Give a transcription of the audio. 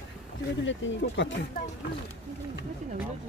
찍어줄랬더니 똑같아.